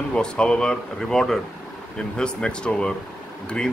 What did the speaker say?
Was, however, rewarded in his next over. Green